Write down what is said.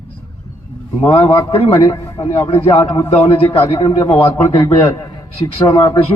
માં વાત કરી મને અને આપણે જે 8 મુદ્દાઓને જે કાર્યક્રમ છે એમાં વાત પણ કરી, ભાઈ શિક્ષણમાં આપણે શું.